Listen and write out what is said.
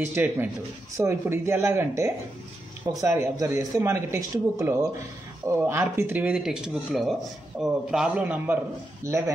ఈ statement. So ఇప్పుడు ఇది ఎలాగంటే ఒకసారి అబ్జర్వ్ చేస్తే మనకి టెక్స్ట్ బుక్లో ఆర్పి త్రివేది టెక్స్ట్ బుక్లో ప్రాబ్లం నంబర్ 11.